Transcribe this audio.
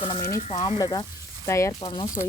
நம்ம இனி ஃபார்மில் தான் தயார் பண்ணணும். ஸோ.